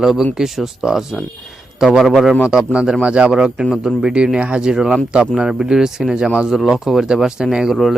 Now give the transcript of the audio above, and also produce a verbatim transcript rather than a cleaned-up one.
এবং কি সুস্থ আছেন। তো বরাবরের মতো আপনাদের মাঝে আবারও একটি নতুন ভিডিও নিয়ে হাজির হলাম। তো আপনারা ভিডিওর স্ক্রিনে যে মাছগুলো লক্ষ্য করতে পারছেন, এগুলো হলো।